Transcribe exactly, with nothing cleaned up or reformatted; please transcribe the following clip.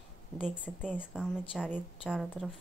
देख सकते हैं इसका हमें चारों चारों तरफ।